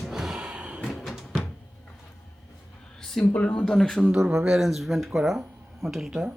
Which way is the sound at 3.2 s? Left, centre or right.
Left.